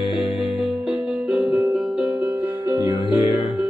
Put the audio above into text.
You hear?